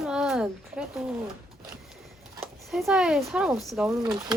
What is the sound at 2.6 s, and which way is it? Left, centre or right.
Speech, centre.